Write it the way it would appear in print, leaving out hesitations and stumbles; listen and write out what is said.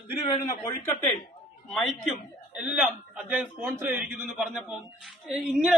ഇതിനു വേണ്ടുന്ന കൊഴുക്കട്ടയും മൈക്കും എല്ലാം അദ്ദേഹം സ്പോൺസർ ചെയ്തിരിക്കുന്നു എന്ന് പറഞ്ഞപ്പോൾ ഇങ്ങനെ.